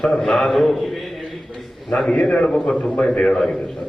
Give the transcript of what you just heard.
Sir, ನಾನು ಏನ್ ಹೇಳ್ಬೇಕು, ತುಂಬಾ ಹಿಂದೆ ಹೇಳಾಗಿದೆ ಸರ್.